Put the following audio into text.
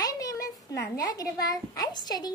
My name is Nanya Agrawal. I study